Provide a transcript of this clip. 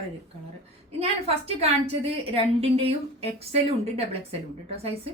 Colour ഞാൻ first കാണിച്ചത് രണ്ടിന്റെയും എക്സലും ഉണ്ട്, ഡബിൾ എക്സലും ഉണ്ട് കേട്ടോ സൈസ്.